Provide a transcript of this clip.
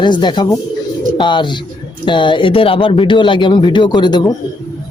দেখাবো। আর এদের আবার ভিডিও লাগে, আমি ভিডিও করে দেবো।